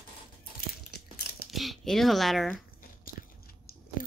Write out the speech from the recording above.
It is a ladder.